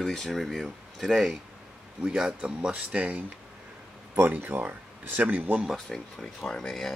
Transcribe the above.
Release and review. Today, we got the Mustang Funny Car. The 71 Mustang Funny Car, I may add.